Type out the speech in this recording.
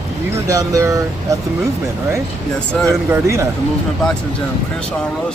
You were down there at the Movement, right? Yes, sir. In Gardena. The Movement Boxing Gym, Crenshaw and Rose.